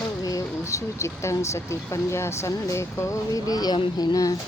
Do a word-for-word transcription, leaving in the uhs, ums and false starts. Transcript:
เวอุชุจิตตังสติปัญญาสันเลโขวิริยัมหินา